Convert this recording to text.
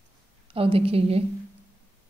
अब देखिए ये।